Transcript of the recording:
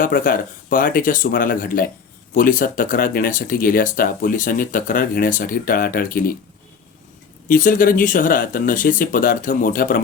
प्रकार पहाटेच्या सुमाराला घडलाय. पोलिसात तक्रार देण्यासाठी गेले असता पोलिसांनी तक्रार घेण्यासाठी टाळाटाळ केली. इचलकरंजी शहरात नशेचे पदार्थ मोठ्या प्रमाणात.